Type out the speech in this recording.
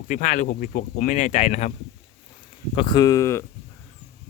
65 หรือ 66 ผมไม่แน่ใจนะครับ ก็คือ